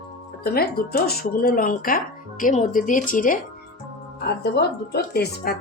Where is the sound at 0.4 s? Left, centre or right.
Left.